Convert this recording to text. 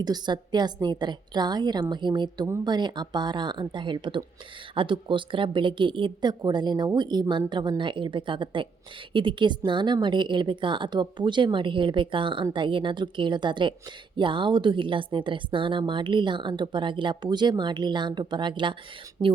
ಇದು ಸತ್ಯ ಸ್ನೇಹಿತರೆ, ರಾಯರ ಮಹಿಮೆ ತುಂಬಾ ಅಪಾರ ಅಂತ ಹೇಳ್ಬೋದು. ಅದಕ್ಕೋಸ್ಕರ ಬೆಳಗ್ಗೆ ಎದ್ದ ಕೂಡಲೇ ನಾವು ಈ ಮಂತ್ರವನ್ನು ಹೇಳ್ಬೇಕಾಗತ್ತೆ. ಇದಕ್ಕೆ ಸ್ನಾನ ಮಾಡಿ ಹೇಳ್ಬೇಕಾ ಅಥವಾ ಪೂಜೆ ಮಾಡಿ ಹೇಳಬೇಕಾ ಅಂತ ಏನಾದರೂ ಕೇಳೋದಾದರೆ ಯಾವುದು ಇಲ್ಲ ಸ್ನೇಹಿತರೆ. ಸ್ನಾನ ಮಾಡಲಿಲ್ಲ ಅಂದರೂ ಪರವಾಗಿಲ್ಲ, ಪೂಜೆ ಮಾಡಲಿಲ್ಲ ಅಂದರೂ ಪರವಾಗಿಲ್ಲ, ನೀವು.